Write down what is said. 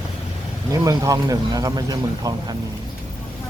นี่เมืองทองหนึ่งนะครับ ไม่ใช่เมืองทองธานี